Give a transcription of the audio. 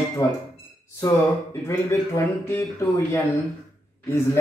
12. So it will be 22n is